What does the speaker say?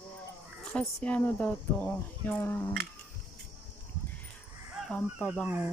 Kasi ano daw to, yung pampabango.